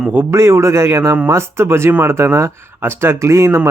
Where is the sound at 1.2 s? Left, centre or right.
Right.